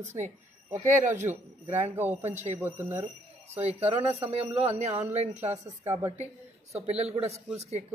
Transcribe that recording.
ని ఒకే రోజు గ్రాండ్గా ఓపెన్ చేయబోతున్నారు. సో ఈ కరోనా సమయంలో అన్ని ఆన్లైన్ క్లాసెస్ కాబట్టి సో పిల్లలు కూడా స్కూల్స్కి ఎక్కువ.